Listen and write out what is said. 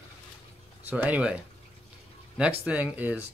So anyway, next thing is